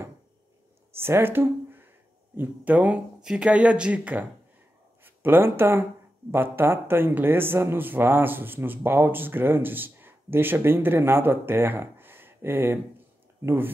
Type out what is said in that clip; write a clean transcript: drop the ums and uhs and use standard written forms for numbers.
Certo? Então, fica aí a dica. Planta batata inglesa nos vasos, nos baldes grandes, deixa bem drenado a terra. No